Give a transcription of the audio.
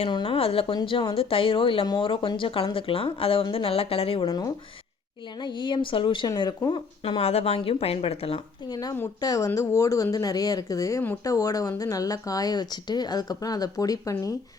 வேணும்னா அதில் கொஞ்சம் வந்து தயிரோ இல்லை மோரோ கொஞ்சம் கலந்துக்கலாம். அதை வந்து நல்லா கிளறி விடணும். இல்லைன்னா EM solution இருக்கும், நம்ம அதை வாங்கியும் பயன்படுத்தலாம். பார்த்திங்கன்னா முட்டை வந்து ஓடு வந்து நிறைய இருக்குது. முட்டை ஓடை வந்து நல்லா காய வச்சுட்டு அதுக்கப்புறம் அதை பொடி பண்ணி.